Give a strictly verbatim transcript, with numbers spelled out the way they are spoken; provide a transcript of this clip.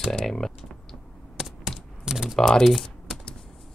Same and body.